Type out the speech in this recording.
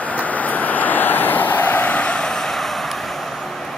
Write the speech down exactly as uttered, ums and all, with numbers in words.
(no speech)